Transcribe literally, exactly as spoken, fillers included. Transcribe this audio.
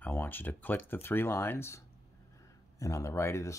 I want you to click the three lines, and on the right of the